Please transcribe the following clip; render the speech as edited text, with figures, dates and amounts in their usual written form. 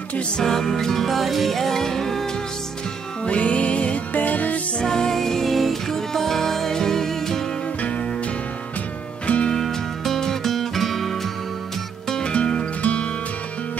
To somebody else, we'd better say goodbye.